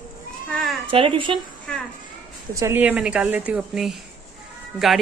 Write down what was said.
हाँ। चले ट्यूशन? हाँ। तो चलिए मैं निकाल लेती हूँ अपनी गाड़ी।